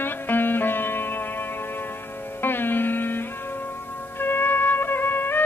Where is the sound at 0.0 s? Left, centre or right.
Left.